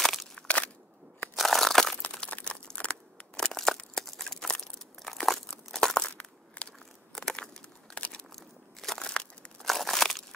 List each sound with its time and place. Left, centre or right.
0.0 s a sound: centre
1.3 s crushing: centre
2.1 s crumpling: left
3.3 s crumpling: centre
6.1 s crushing: left
7.1 s a sound: centre
7.9 s crumpling: left
8.4 s crunch: centre
9.6 s crushing: centre